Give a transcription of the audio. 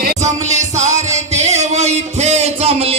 जमले सारे देव इथे जमले.